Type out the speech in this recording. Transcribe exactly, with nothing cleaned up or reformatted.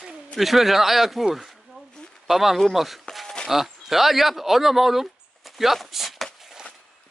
İsmail sen ayak vur. Baban vurmaz. Ha. Ya yap oğlum oğlum. Yap.